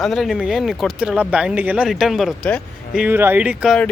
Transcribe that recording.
ಅಂದರೆ ನಿಮಗೇನು ಕೊಡ್ತಿರಲ್ಲ ಬ್ಯಾಂಡಿಗೆಲ್ಲ ರಿಟರ್ನ್ ಬರುತ್ತೆ. ಇವ್ರ ID card.